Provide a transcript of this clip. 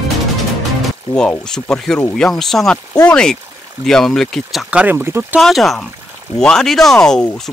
Wow, superhero yang sangat unik. Dia memiliki cakar yang begitu tajam. Wadidaw.